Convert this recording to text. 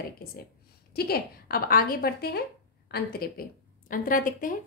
तरीके से, ठीक है। अब आगे बढ़ते हैं अंतरे पे, अंतरा देखते हैं।